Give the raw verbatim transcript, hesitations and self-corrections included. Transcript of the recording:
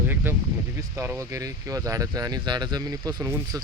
एकदम म्हणजे विस्तार वगैरे किंवा झाडाचं आणि झाडं जमिनीपासून उंच.